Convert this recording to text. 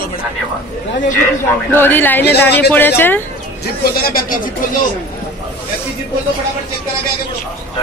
বৌদি লাইনে দাঁড়িয়ে পড়েছে।